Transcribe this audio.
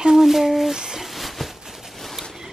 Calendars.